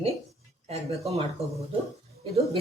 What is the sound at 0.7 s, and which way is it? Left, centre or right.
Speech, right.